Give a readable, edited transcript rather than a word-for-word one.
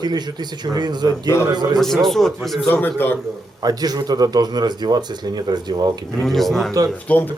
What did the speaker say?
Еще 1000 гривен за отдельно за раздевалку? 800, 800. Саме так. А где же вы тогда должны раздеваться, если нет раздевалки? Ну, не знаю. Так. В тому.